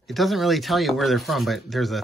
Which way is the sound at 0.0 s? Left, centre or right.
Centre.